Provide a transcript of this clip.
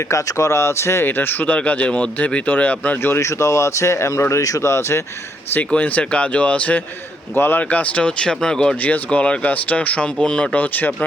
কাজ করা আছে। এটা সুতার কাজের মধ্যে, ভিতরে আপনার জরি সুতাও আছে, এমব্রয়ডারি সুতা আছে, সিকোয়েন্সের কাজও আছে। গলার কাজটা হচ্ছে আপনার গর্জিয়াস, গলার কাজটা সম্পূর্ণটা হচ্ছে আপনার।